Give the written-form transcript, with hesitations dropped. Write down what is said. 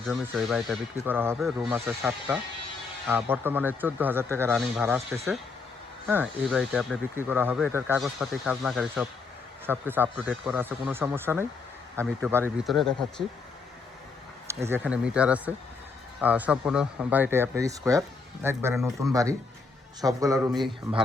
জমি সহ এই বাড়িটা বিক্রি করা হবে। রুম আছে 7টা। বর্তমানে 14,000 টাকা রানিং ভাড়া আসতেছে। হ্যাঁ, এই বাড়িটা আপনি বিক্রি করা হবে। এটার কাগজপাতি, খাজনাখারি সব কিছু up to date করা আছে, কোনো সমস্যা নেই। আমি একটু বাড়ির ভিতরে দেখাচ্ছি। এই যে এখানে মিটার আছে। সম্পূর্ণ বাড়িটাই আপনার স্কোয়ার, একবারে নতুন বাড়ি, সবগুলো রুমই ভাড়া।